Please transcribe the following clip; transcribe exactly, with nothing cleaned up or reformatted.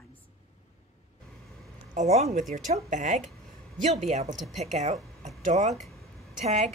Along with your tote bag, you'll be able to pick out a dog tag.